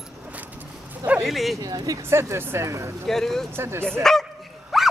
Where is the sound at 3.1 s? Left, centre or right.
Centre.